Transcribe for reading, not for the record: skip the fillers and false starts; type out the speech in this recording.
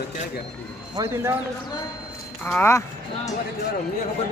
હા.